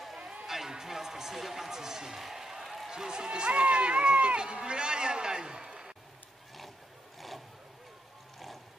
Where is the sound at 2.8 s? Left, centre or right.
Centre.